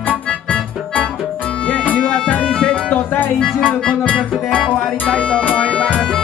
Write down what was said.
湯あたりセット第1部、この曲で終わりたいと思います。